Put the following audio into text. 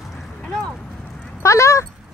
I know. พอเลย.